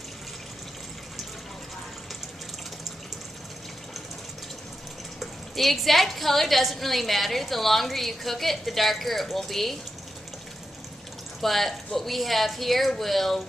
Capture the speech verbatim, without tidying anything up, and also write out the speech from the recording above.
The exact color doesn't really matter. The longer you cook it, the darker it will be. But what we have here will